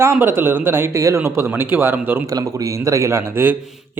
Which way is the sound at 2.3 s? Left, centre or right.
Right.